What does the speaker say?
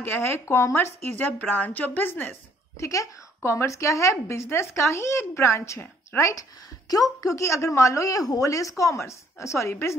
गया है commerce is a branch of business. ठीक है, कॉमर्स क्या है? बिजनेस का ही एक ब्रांच है, राइट। क्यों? क्योंकि अगर मान लो ये whole is commerce, sorry business.